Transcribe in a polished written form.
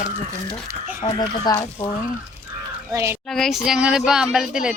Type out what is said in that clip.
പറിച്ചിട്ടുണ്ട്. അതിപ്പോ താഴെ പോയി. ഗൈസ്, ഞങ്ങളിപ്പോ അമ്പലത്തിലെത്തി.